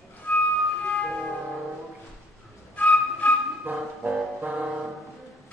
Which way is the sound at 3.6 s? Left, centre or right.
Right.